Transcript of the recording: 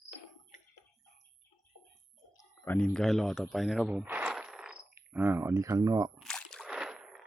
ปลานิลก็ให้รอต่อไปนะครับผม อ้าวอันนี้ข้างนอก